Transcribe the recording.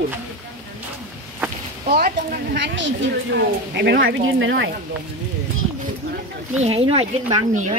อ๋อ ตรงกังหันนี่ที่ ให้แม่น้อยไปยืน แม่น้อย นี่ให้น้อยยืนบังนี่ไว